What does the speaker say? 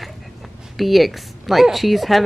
Be like cheese heaven.